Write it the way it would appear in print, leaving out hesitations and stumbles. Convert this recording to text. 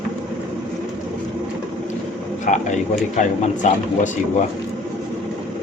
ข่า ไอ้หัวสิไคประมาณสามหัวสี่หัว